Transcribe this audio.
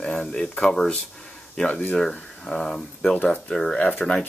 And it covers, you know, these are built after